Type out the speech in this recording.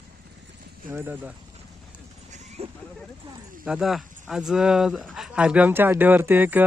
होय दादा. दादा, आज आरग्रामच्या अड्ड्यावरती एक.